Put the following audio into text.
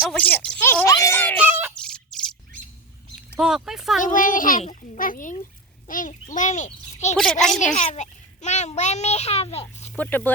Over here. บอกไม่ฟังลูกนี่ Annoying. Mommy, Mommy, hey, let Put it in here. me Have it. Mom, let me have it. Put the bird.